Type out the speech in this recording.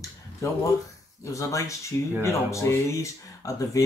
You know what? It was a nice tune, you know, series, and the